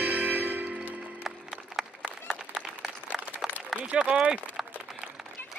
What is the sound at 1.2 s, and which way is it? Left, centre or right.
Music, centre.